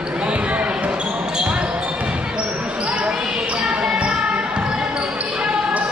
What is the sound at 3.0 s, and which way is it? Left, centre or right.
Basketball bounce, centre.